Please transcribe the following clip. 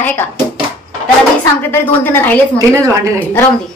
आहे का? त्याला मी सांगते तरी दोन तीन राहिलेच म्हणते. तीनच भांडे राहिले. राहून दे.